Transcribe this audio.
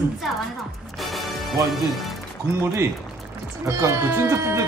진짜 완성. 와, 이제 국물이 약간 그 찐득찐득.